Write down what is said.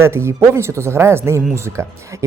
Її повністю, то заграє з неї музика. І